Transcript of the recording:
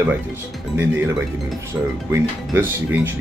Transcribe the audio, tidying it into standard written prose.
Elevators, and then the elevator moves. So when this eventually